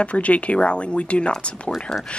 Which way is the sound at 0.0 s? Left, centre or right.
Left.